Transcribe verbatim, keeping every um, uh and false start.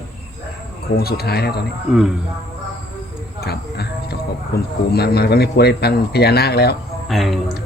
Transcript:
โค้งสุดท้ายแล้วตอนนี้ อืม ครับอ่ะต้องขอบคุณปู่มากๆตอนนี้ปู่ได้พันพญานาคแล้ว เออ